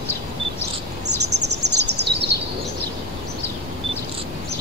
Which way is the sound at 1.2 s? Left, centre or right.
Right.